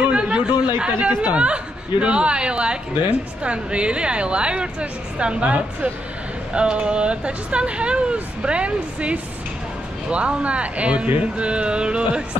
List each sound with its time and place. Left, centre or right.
0.0 s chatter: right
0.9 s speech: right
1.3 s speech: right